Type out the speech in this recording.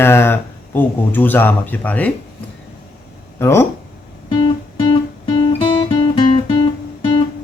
ဖို့ကိုကြိုးစားရမှာဖြစ်ပါတယ်အဲ့တော့။